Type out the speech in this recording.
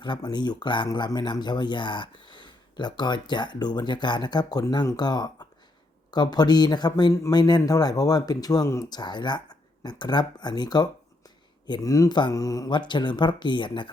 ครับ อันนี้อยู่กลางลำแม่น้ำเจ้าพระยา แล้วก็จะดูบรรยากาศนะครับ คนนั่งก็พอดีนะครับไม่แน่นเท่าไหร่เพราะว่าเป็นช่วงสายละนะครับ อันนี้ก็ เห็นฝั่งวัดเฉลิมพระเกียรตินะ